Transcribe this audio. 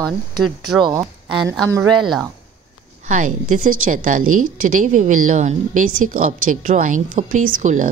To draw an umbrella. Hi, this is Chaitali. Today we will learn basic object drawing for preschoolers.